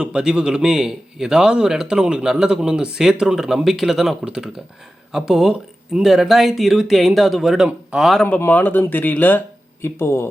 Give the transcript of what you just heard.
பதிவுகளுமே ஏதாவது ஒரு இடத்துல உங்களுக்கு நல்லதை கொண்டு வந்து சேர்த்துருன்ற நம்பிக்கையில் தான் நான் கொடுத்துட்ருக்கேன். அப்போது இந்த 2025வது வருடம் ஆரம்பமானதுன்னு தெரியல. இப்போது.